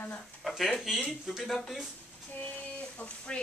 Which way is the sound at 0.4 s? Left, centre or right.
Centre.